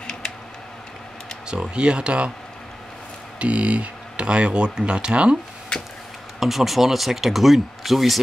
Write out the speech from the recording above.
So, hier hat er die drei roten Laternen und von vorne zeigt er grün, so wie es